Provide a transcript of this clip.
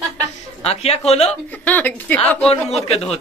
आँखिया खोलो। आप कौन मुंह के धो।